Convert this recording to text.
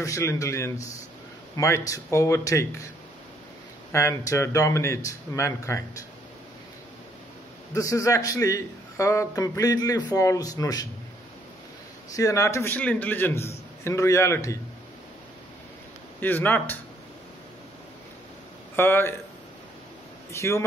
Artificial intelligence might overtake and dominate mankind. This is actually a completely false notion. See, an artificial intelligence in reality is not a human.